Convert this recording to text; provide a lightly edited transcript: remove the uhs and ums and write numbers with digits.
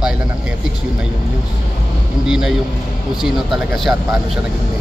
File ng ethics, yun na yung news. Hindi na yung kung sino talaga siya at paano siya naging.